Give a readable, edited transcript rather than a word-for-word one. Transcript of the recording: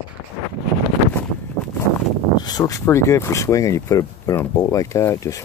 This works pretty good for swinging. You put it on a bolt like that, just